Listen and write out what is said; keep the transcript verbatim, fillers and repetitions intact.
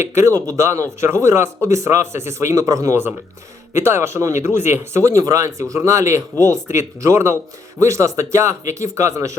Кирило Буданов в черговий раз обісрався зі своїми прогнозами. Вітаю вас, шановні друзі! Сьогодні вранці у журналі Wall Street Journal вийшла стаття, в якій вказано, що